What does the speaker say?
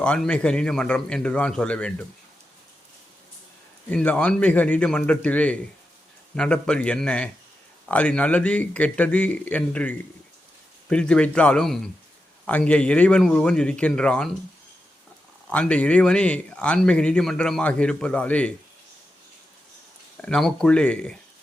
ஆன்மீக நீதிமன்றம் என்றுதான் சொல்ல வேண்டும். இந்த ஆன்மீக நீதிமன்றத்திலே நடப்பது என்ன? அது நல்லது கெட்டது என்று பிரித்து வைத்தாலும் அங்கே இறைவன் ஒருவன் இருக்கின்றான். அந்த இறைவனே ஆன்மீக நீதிமன்றமாக இருப்பதாலே நமக்குள்ளே.